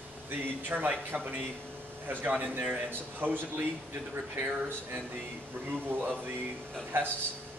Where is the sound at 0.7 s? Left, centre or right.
Right.